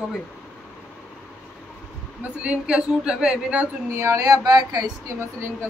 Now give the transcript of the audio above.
Muslin के suit है बे, बिना चुन्नी वाले, बैक है इसकी मसलिन का।